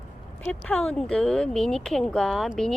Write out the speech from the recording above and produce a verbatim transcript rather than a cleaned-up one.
펫파운드 미니캔과 미니.